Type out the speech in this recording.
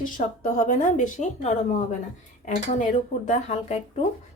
শক্ত হবে না, বেশি নরমও হবে না। এখন এর উপর দা হালকা একটু